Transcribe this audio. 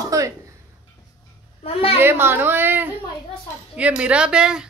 ये मानो है, ये मिरब है।